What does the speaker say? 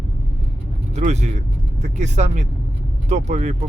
Друзі, такі самі топові.